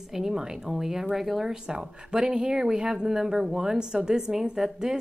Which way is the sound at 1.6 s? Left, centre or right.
Right.